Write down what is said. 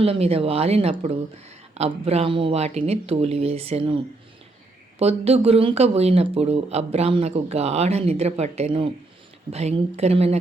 మీద వాలినప్పుడు అబ్రాము వాటిని తూలివేసెను. పొద్దు గురుంకబోయినప్పుడు అబ్రామునకు గాఢ నిద్ర పట్టెను. భయంకరమైన.